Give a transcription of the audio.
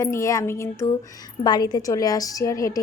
নিয়ে আমি কিন্তু বাড়িতে চলে আসছি আর হেঁটে।